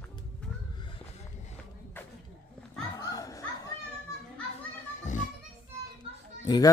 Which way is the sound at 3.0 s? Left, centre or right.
Centre.